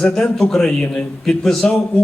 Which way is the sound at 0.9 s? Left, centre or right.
Centre.